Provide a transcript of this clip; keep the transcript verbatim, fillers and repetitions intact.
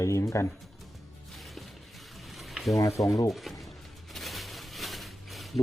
ดีเหมือนกัน เดี๋ยวมาส่งลูก